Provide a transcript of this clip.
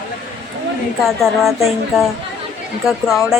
ఇంకా తర్వాత ఇంకా క్రౌడ్.